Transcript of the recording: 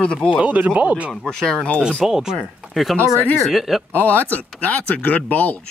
For the boys. Oh, there's a bulge. That's what we're doing. We're sharing holes. There's a bulge. Where? Here comes the side. Oh, right here. You see it? Yep. Oh, that's a good bulge.